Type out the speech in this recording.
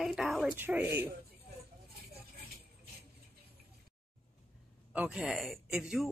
Dollar Tree. Okay, if you